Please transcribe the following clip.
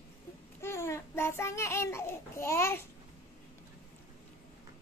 Rasanya enak ya guys.